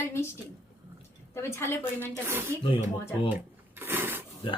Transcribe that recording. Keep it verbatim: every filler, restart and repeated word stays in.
মিষ্টি, তবে ঝালের পরিমাণটা বেশি, 너 이거 মজা। 먹고.